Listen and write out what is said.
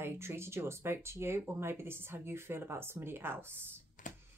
They treated you or spoke to you, or maybe this is how you feel about somebody else.